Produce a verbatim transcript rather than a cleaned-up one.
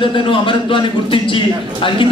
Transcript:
అమరత్వాన్ని గుర్తించి అంకిత.